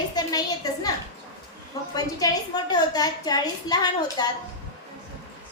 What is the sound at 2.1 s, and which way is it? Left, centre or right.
A child's voice, centre.